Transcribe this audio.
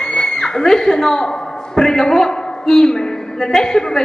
Лишено при його імені. Не те, щоб ви.